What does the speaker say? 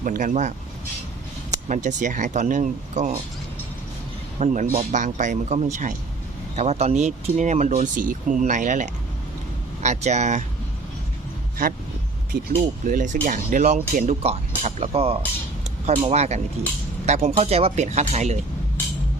เหมือนกันว่า มันจะเสียหายต่อเนื่องก็ มันเหมือนบอบบางไปมันก็ไม่ใช่ แต่ว่าตอนนี้ที่แน่ๆมันโดนสีมุมในแล้วแหละ อาจจะ คัดผิดรูปหรืออะไรสักอย่าง เดี๋ยวลองเปลี่ยนดูก่อนนะครับ แล้วก็ ค่อยมาว่ากันอีกที แต่ผมเข้าใจว่าเปลี่ยนคลัตช์หายเลย